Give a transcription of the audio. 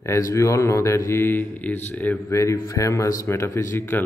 As we all know that he is a very famous metaphysical